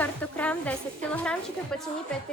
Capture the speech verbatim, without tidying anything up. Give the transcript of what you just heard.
Крем десять кілограмчиків по ціні п'ять.